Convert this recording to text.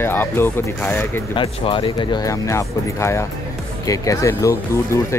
आप लोगों को दिखाया है कि नर छुहारे का जो है हमने आपको दिखाया कि कैसे लोग दूर दूर से।